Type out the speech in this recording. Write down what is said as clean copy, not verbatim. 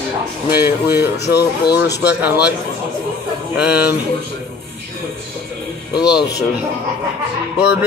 May we show full respect and light and love, sir. Lord.